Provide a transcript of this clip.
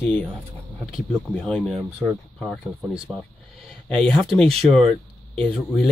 I have to keep looking behind me. I'm sort of parked in a funny spot. You have to make sure it relates.